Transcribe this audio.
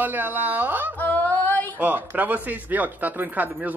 Olha lá, ó. Oi. Ó, pra vocês verem, ó, que tá trancado mesmo.